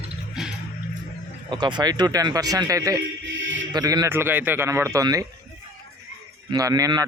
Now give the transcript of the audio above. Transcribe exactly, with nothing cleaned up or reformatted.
ఒక five to ten percent అయితే పెరిగినట్లుగా అయితే కనబడుతుంది. ఇంకా నిన్న.